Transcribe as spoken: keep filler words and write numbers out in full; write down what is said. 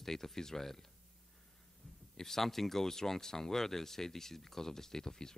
State of Israel. If something goes wrong somewhere, they'll say this is because of the state of Israel.